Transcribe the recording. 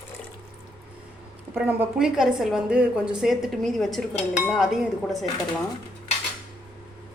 அப்புறம் நம்ம புளிக்கரைசல் வந்து கொஞ்சம் சேர்த்துட்டு மீதி வச்சுருக்குறோம் இல்லைங்களா, அதையும் இது கூட சேர்த்துடலாம்.